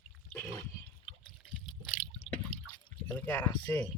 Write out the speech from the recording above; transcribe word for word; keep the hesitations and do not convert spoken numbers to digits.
এখানে কি আর আছে?